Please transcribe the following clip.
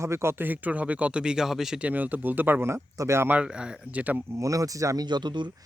হবে, কত হেক্টর হবে, কত বিঘা হবে সেটি আমি হয়তো বলতে পারবো না। তবে আমার যেটা মনে হচ্ছে যে আমি যতদূর